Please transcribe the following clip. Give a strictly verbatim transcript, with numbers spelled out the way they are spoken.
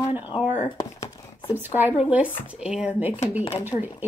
On our subscriber list, and they can be entered.